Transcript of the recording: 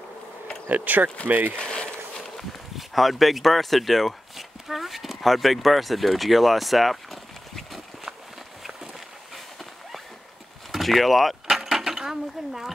It tricked me. How'd Big Bertha do? Huh? How'd Big Bertha do? Did you get a lot of sap? Did you get a lot? A good amount.